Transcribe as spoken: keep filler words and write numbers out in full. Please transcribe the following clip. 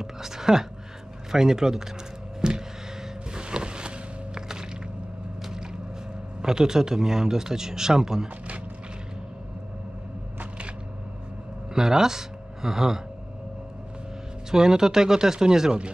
Plast. Ha, fajny produkt. A to co to miałem dostać? Szampon. Na raz? Aha. Słuchaj, no to tego testu nie zrobię.